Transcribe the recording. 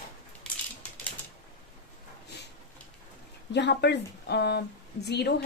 यहाँ पर 0।